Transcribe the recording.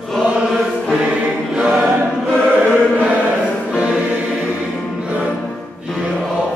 Soll es klingen, möge es klingen, dir.